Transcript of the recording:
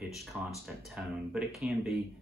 Pitched constant tone, but it can be